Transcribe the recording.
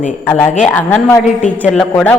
అలాగే అంగన్వాడీ టీచర్లకు కూడా.